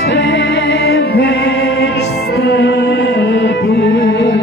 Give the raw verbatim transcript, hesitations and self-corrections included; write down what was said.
Pe veci stăpân.